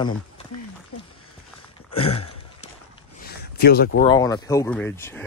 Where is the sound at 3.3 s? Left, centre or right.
Left.